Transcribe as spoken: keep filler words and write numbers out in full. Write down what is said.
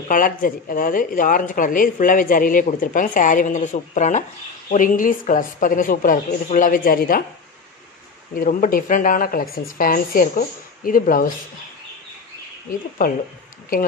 Colour zari, அதாவது இது orange கலர்லேயே இது ஃபுல்லாகவே ஜரியிலே கொடுத்துருப்பாங்க. சாரீ வந்து சூப்பரான ஒரு இங்கிலீஷ் கலர்ஸ் பார்த்தீங்கன்னா சூப்பராக இருக்கும். இது ஃபுல்லாகவே ஜரி தான். இது ரொம்ப டிஃப்ரெண்ட்டான கலெக்ஷன்ஸ், ஃபேன்சியாக இருக்கும். இது ப்ளவுஸ், இது பல்லு. ஓகேங்களா?